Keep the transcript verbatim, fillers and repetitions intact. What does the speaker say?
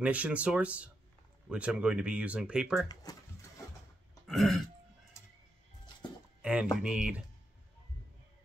Ignition source, which I'm going to be using paper. And you need